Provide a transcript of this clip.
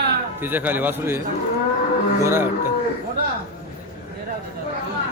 तिच्या खाली वासरू आहे, गोरा आहे वाटतं.